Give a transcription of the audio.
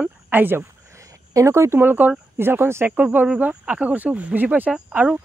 আহি যাব। এনেকৈ তোমালোকৰ ৰিজাল্টখন চেক কৰিব পাৰিবা। আশা কৰিছোঁ বুজি পাইছা। আৰু।